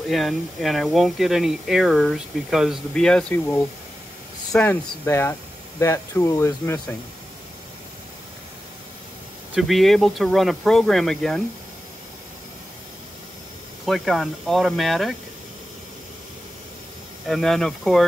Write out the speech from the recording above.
In, and I won't get any errors because the Biesse will sense that that tool is missing. To be able to run a program again, click on automatic, and then of course